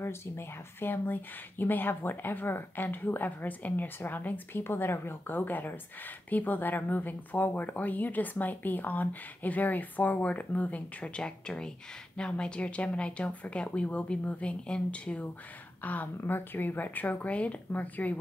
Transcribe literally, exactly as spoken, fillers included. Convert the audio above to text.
You may have family, you may have whatever and whoever is in your surroundings, people that are real go-getters, people that are moving forward, or you just might be on a very forward moving trajectory. Now, my dear Gemini, don't forget we will be moving into um, Mercury retrograde. Mercury